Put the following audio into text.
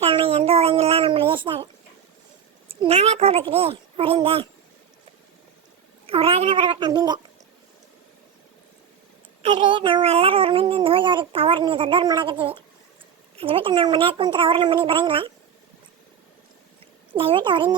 ಕಾರಣ ಎಂದೂ ಹೋಗಂಗಿಲ್ಲ ನಮ್ಮ ದೇಶದಾಗ. ನಾವ್ಯಾಕೆ ಹೋಗ್ಬೇಕ್ರಿ ಅವರಿಂದ? ಅವ್ರಾಗನ ಬರ್ಬೇಕು ನಮ್ಮ ಹಿಂದೆ. ಅಲ್ರಿ, ನಾವು ಎಲ್ಲರೂ ಅವ್ರ ಮುಂದಿಂದ ಹೋಗಿ ಅವ್ರಿಗೆ ಪವರ್ ನೀವು ದೊಡ್ಡವ್ರು ಮಾಡಾಕತ್ತೀವಿ. ಅದು ಬಿಟ್ಟು ನಾವು ಮನ್ಯಾಗ ಕುಂತ್ರೆ ಅವ್ರು ನಮ್ಮ ಮನೆಗೆ ಬರಂಗಿಲ್ಲ. ದಯವಿಟ್ಟು ಅವರಿಂದ.